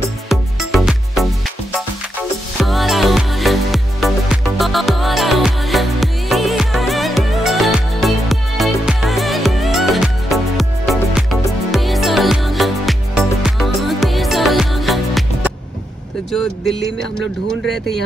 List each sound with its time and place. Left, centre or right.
0.3 s music: centre
2.6 s music: centre